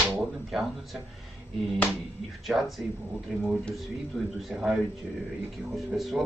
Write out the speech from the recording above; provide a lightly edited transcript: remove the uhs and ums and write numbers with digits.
За одним тягнуться і вчаться, і отримують освіту, і досягають якихось висот.